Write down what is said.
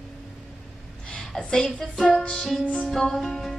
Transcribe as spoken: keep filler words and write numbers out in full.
I save the silk sheets for.